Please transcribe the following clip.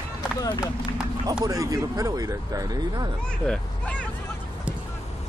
I thought they'd give a penalty that down here, you know that? Yeah.